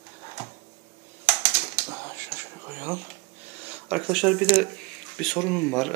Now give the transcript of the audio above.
Şunu şöyle koyalım. Arkadaşlar bir de bir sorunum var.